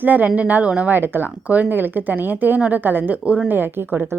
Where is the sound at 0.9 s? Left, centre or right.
Right.